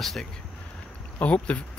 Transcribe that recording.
I hope the